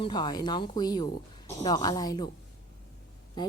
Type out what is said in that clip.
ถอยน้องคุยอยู่ ดอกอะไรลูก ไหน